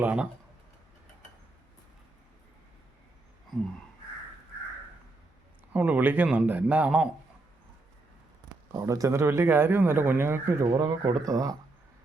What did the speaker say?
ആണ്. അവൾ വിളിക്കുന്നുണ്ട്, എന്നാണോ അവിടെ ചെന്നിട്ട് വലിയ കാര്യമൊന്നുമില്ല. കുഞ്ഞുങ്ങൾക്ക് ചോറൊക്കെ കൊടുത്തതാ.